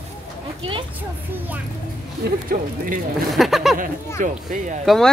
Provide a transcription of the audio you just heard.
Aquí ves Sofía. Sofía. Sofía. ¿Cómo es?